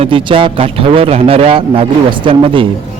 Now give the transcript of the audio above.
नदीच्या काठावर राहणाऱ्या नागरी वस्त्यांमध्ये.